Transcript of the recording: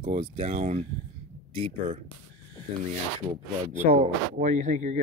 Goes down deeper than the actual plug would go. So what do you think you're